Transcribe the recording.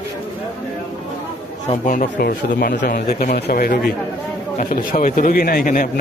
সম্পূর্ণ ফ্লোর শুধু মানুষ মানুষ, দেখলে মানে সবাই রোগী। আসলে সবাই তো রোগী না এখানে। আপনার।